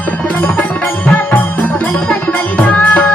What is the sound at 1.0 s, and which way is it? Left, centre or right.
Music, left.